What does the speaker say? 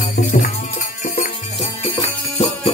(no speech)